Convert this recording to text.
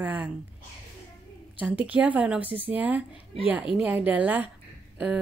Cantik ya Phalaenopsisnya. Ya, ini adalah.